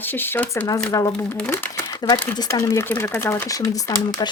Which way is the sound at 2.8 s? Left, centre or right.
Left.